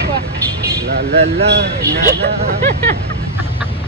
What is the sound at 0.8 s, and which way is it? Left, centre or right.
Speech, right.